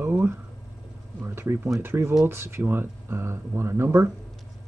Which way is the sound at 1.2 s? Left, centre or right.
Right.